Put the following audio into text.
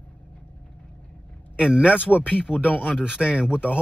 And that's what people don't understand with the